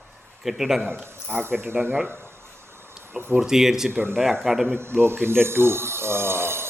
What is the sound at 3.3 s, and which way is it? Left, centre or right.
Speech, centre.